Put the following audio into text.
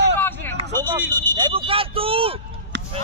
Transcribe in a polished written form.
Dej mu kartu!